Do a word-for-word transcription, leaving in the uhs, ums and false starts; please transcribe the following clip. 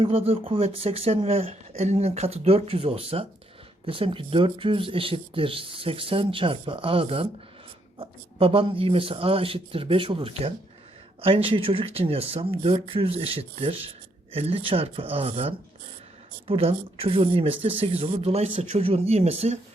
Uyguladığı kuvvet seksen ve ellinin katı dört yüz olsa, desem ki dört yüz eşittir seksen çarpı A'dan babanın ivmesi A eşittir beş olurken aynı şeyi çocuk için yazsam dört yüz eşittir elli çarpı A'dan buradan çocuğun ivmesi de sekiz olur. Dolayısıyla çocuğun ivmesi